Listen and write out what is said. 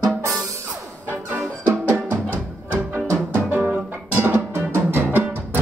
(no speech)